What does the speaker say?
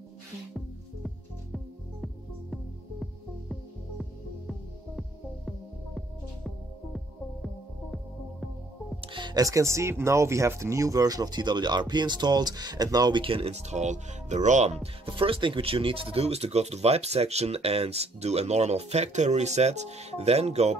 As you can see, now we have the new version of TWRP installed, and now we can install the ROM. The first thing which you need to do is to go to the wipe section and do a normal factory reset, then go